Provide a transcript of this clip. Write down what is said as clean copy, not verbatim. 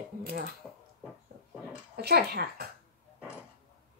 Yeah. I try hack.